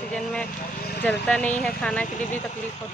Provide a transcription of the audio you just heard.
Season में जलता नहीं है, खाना के लिए भी तकलीफ होती।